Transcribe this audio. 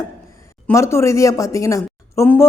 மருத்துவ ரீதியாக பார்த்தீங்கன்னா ரொம்ப